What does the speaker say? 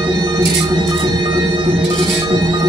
(no speech)